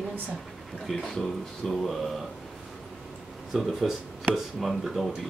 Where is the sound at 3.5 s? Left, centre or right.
Centre.